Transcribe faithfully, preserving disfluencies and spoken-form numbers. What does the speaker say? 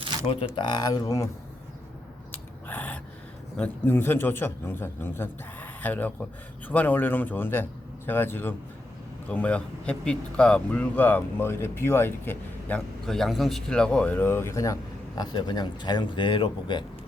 이것도 딱 이렇게 보면 아, 능선 좋죠. 능선, 능선 딱 이래갖고 수반에 올려놓으면 좋은데 제가 지금 그 뭐야 햇빛과 물과 뭐 이래 비와 이렇게 양, 그 양성시키려고 이렇게 그냥 놨어요. 그냥 자연 그대로 보게.